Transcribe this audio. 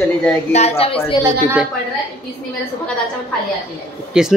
चली जाएगी। दाल चावल इसलिए लगाना पड़ रहा है क्योंकि इसने मेरा सुबह का दाल चावल खा लिया अकेले। किसने?